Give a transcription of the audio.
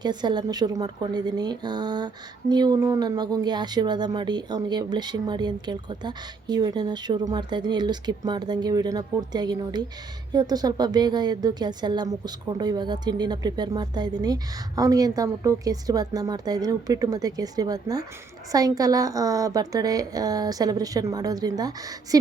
ಕೆಲಸ ಎಲ್ಲನೂ ಶುರು ಮಾಡ್ಕೊಂಡಿದ್ದೀನಿ. ನೀವು ನನ್ನ ಮಗನಿಗೆ ಆಶೀರ್ವಾದ ಮಾಡಿ, ಅವನಿಗೆ ಬ್ಲೆಸ್ಸಿಂಗ್ ಮಾಡಿ ಅಂತ ಕೇಳ್ಕೊತಾ ಈ ವಿಡಿಯೋನ ಶುರು ಮಾಡ್ತಾಯಿದ್ದೀನಿ. ಎಲ್ಲೂ ಸ್ಕಿಪ್ ಮಾಡ್ದಂಗೆ ವಿಡಿಯೋನ ಪೂರ್ತಿಯಾಗಿ ನೋಡಿ. ಇವತ್ತು ಸ್ವಲ್ಪ ಬೇಗ ಎದ್ದು ಕೆಲಸ ಎಲ್ಲ ಮುಗಿಸ್ಕೊಂಡು ಇವಾಗ ತಿಂಡಿನ ಪ್ರಿಪೇರ್ ಮಾಡ್ತಾಯಿದ್ದೀನಿ. ಅವನಿಗೆ ಅಂತ ಅಂದ್ಬಿಟ್ಟು ಕೇಸರಿ ಭಾತನ್ನ ಮಾಡ್ತಾಯಿದ್ದೀನಿ. ಉಪ್ಪಿಟ್ಟು ಮತ್ತು ಕೇಸರಿ ಭಾತನ್ನ ಸಾಯಂಕಾಲ ಬರ್ತಡೇ ಸೆಲೆಬ್ರೇಷನ್ ಮಾಡೋದ್ರಿಂದ.